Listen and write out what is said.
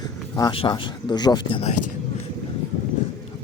Аж до жовтня навіть.